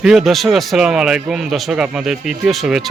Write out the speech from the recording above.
প্রিয় দর্শক, আসসালামু আলাইকুম। দর্শক, আপনাদের প্রীতি ও শুভেচ্ছা।